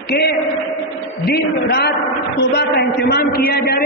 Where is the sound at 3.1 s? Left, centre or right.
Left.